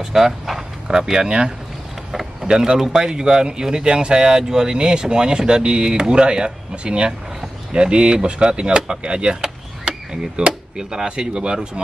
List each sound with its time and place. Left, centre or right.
0.0 s speech: centre